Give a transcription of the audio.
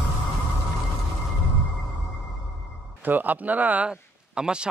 তো আপনারা আমার